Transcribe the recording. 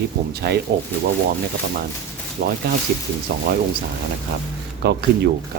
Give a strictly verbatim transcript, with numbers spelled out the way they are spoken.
ที่ผมใช้อบหรือว่า warm เนี่ยก็ประมาณ ร้อยเก้าสิบถึงสองร้อย องศานะครับ ก็ขึ้นอยู่กับ